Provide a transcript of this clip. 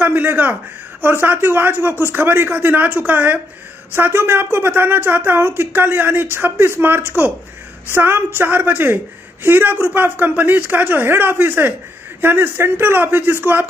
मिलेगा। और साथियों, आज वो खुशखबरी का दिन आ चुका है। साथियों, मैं आपको बताना चाहता हूं कि कल यानी 26 मार्च को शाम 4 बजे हीरा group of companies का जो हेड ऑफिस है, यानी सेंट्रल ऑफिस जिसको आप